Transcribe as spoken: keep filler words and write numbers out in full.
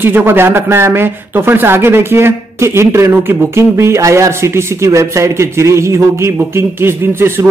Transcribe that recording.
चीजों का ध्यान रखना है हमें। तो फ्रेंड्स आगे देखिए कि इन ट्रेनों की बुकिंग भी I R C T C की वेबसाइट के जरिए ही होगी। बुकिंग किस दिन से शुरू